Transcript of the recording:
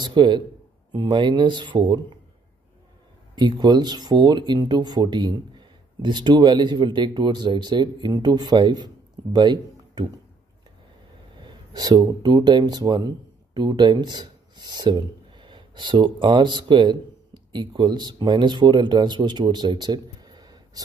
Square minus 4 equals 4 into 14. These two values you will take towards right side into 5 by 2. So 2 times 1, 2 times 7. So r square equals minus 4, I'll transpose towards right side.